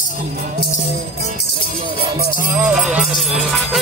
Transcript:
Rama Rama, Hare Hare.